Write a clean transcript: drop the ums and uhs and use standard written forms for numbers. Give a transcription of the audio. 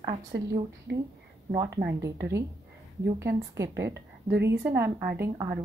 Absolutely not mandatory. You can skip it. The reason I'm adding